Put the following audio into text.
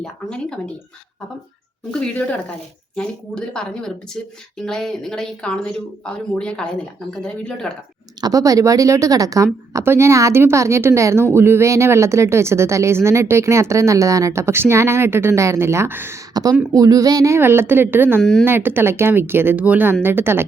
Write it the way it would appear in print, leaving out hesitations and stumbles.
അങ്ങനെയും കമൻറ്റ് ചെയ്യാം. അപ്പം നമുക്ക് വീഡിയോയിലോട്ട് കിടക്കാമല്ലേ. ഞാൻ കൂടുതൽ പറഞ്ഞ് വെറുപ്പിച്ച് നിങ്ങളുടെ ഈ കാണുന്നൊരു ആ ഒരു മൂഡ് ഞാൻ കളയുന്നില്ല. നമുക്ക് എന്തായാലും വീഡിയോയിലോട്ട് കിടക്കാം. അപ്പോൾ പരിപാടിയിലോട്ട് കടക്കാം. അപ്പോൾ ഞാൻ ആദ്യമേ പറഞ്ഞിട്ടുണ്ടായിരുന്നു ഉലുവേനെ വെള്ളത്തിലിട്ട് വെച്ചത് തലേദിവസം തന്നെ ഇട്ട് വെക്കണേ അത്രയും നല്ലതാണ് കേട്ടോ. പക്ഷെ ഞാൻ അങ്ങനെ ഇട്ടിട്ടുണ്ടായിരുന്നില്ല. അപ്പം ഉലുവേനെ വെള്ളത്തിലിട്ട് നന്നായിട്ട് തിളയ്ക്കാൻ വെക്കുക. ഇതുപോലെ നന്നായിട്ട്.